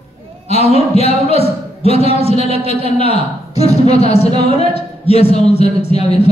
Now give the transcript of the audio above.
አሁን ዲያብሎስ ቦታውን ስለለቀቀና ክፍት ቦታ ስለሆነች የሰውን ዘር እግዚአብሔር።